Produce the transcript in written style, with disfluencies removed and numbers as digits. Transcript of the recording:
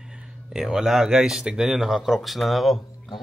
Eh, wala guys. Tignan nyo, naka-crocs lang ako.